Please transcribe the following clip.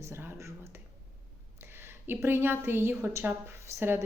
Зраджувати. І прийняти її хоча б всередині.